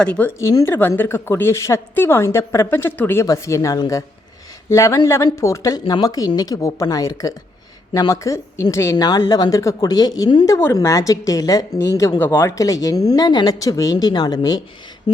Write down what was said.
பதிவு இன்று வந்திருக்கக்கூடிய சக்தி வாய்ந்த பிரபஞ்சத்துடைய வசிய நாளுங்க. 11/11 போர்ட்டல் நமக்கு இன்றைக்கி ஓப்பன் ஆயிருக்கு. நமக்கு இன்றைய நாளில் வந்திருக்கக்கூடிய இந்த ஒரு மேஜிக் டேயில் நீங்கள் உங்கள் வாழ்க்கையில் என்ன நினச்சி வேண்டினாலுமே.